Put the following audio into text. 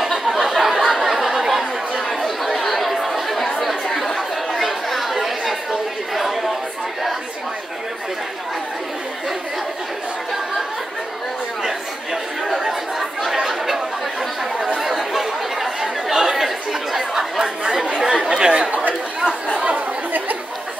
Okay.